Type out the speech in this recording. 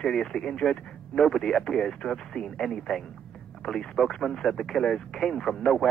Seriously injured. Nobody appears to have seen anything. A police spokesman said the killers came from nowhere.